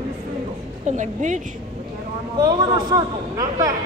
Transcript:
I'm like, bitch. Forward or circle, not back.